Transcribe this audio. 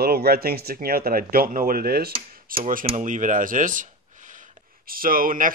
Little red thing sticking out that I don't know what it is, so we're just going to leave it as is. So next